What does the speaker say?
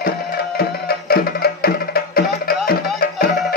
(no speech)